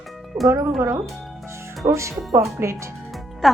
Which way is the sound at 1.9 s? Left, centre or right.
Right.